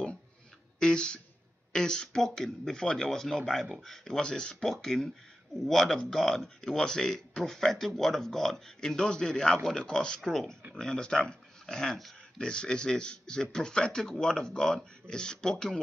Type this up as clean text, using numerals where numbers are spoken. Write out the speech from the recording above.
Is a spoken, before there was no Bible. It was a spoken word of God. It was a prophetic word of God. In those days, they have what they call scroll. You understand? Uh-huh. This is a prophetic word of God, a spoken